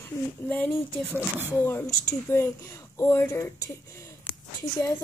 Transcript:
Many different forms to bring order together.